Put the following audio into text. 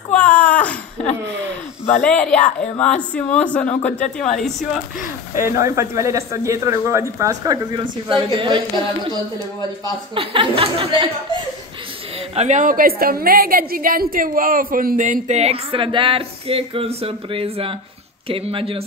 Qua! Valeria e Massimo sono conciati malissimo. E no, infatti Valeria sta dietro le uova di Pasqua, così non si fa vedere. Sai Che poi verranno tolte le uova di Pasqua, quindi non è un problema. Abbiamo questo mega gigante uovo fondente extra dark con sorpresa che immagino.